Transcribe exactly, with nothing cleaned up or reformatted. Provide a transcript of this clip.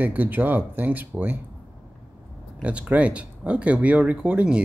Okay, good job. Thanks, boy. That's great. Okay, we are recording you.